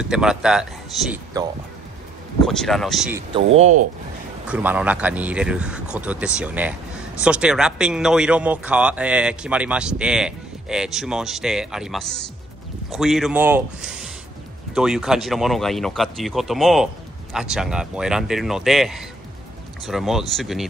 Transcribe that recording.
ってもらったシート、こちらのシートを車の中に入れることですよね。そして、ラッピングの色も決まりまして、注文してあります。ホイールもどういう感じのものがいいのかっていうことも、あっちゃんがもう選んでるので、それもすぐに。